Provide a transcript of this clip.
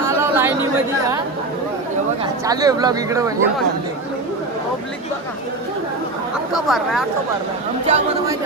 आलो लाईनीमध्ये. हा, हे बघा, चालू आहे ब्लॉग इकडे. म्हणजे पब्लिक बघा, अख्खा भरलाय, अख्खा भरलाय. आमच्या आम्हाला माहिती.